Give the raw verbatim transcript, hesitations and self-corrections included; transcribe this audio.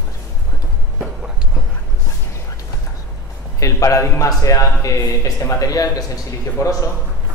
El paradigma sea eh, este material, que es el silicio poroso.